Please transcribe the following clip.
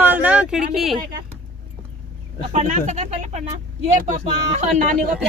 खोल दो खिड़की। प्रणाम तो कर पहले, प्रणाम। ये पापा नानी को।